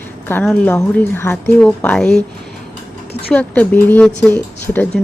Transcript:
কারণ লহরীর হাতে ও পায়ে কিছু একটা বেরিয়েছে, সেটার জন্য।